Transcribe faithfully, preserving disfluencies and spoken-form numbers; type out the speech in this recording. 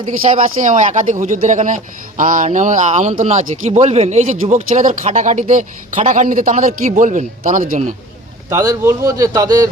সিদ্দিকী সাহেব আসছেন এবং একাধিক হুজুরদের এখানে আহ, নেম- আমন্ত্রণ আছে, কি বলবেন এই যে যুবক ছেলেদের খাটাখাটিতে খাটাখাটনিতে তাদের কি বলবেন তাদের জন্য? তাদের বলবো যে তাদের।